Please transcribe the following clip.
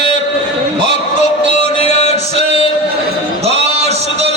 বক্তব্য নিয়ে আসছে 10।